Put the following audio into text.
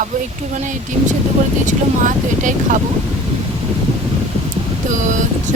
একটু মানে ডিম সেদ্ধ করে দিয়েছিল মা, তো এটাই খাবো। তো।